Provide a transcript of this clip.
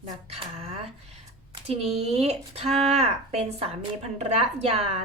นะคะ ทีนี้ถ้าเป็นสามีภรรยา